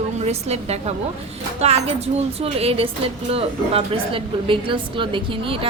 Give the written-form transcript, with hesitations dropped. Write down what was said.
এবং ব্রেসলেট দেখাবো। তো আগে ঝুলঝুল এই ব্রেসলেটগুলো বা ব্রেসলেটগুলো বেগলসগুলো দেখিয়ে নিই। এটা।